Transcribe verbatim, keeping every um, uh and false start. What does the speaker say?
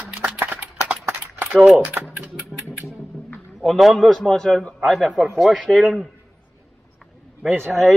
So. Und nun muss man sich einmal vorstellen, wenn es heißt,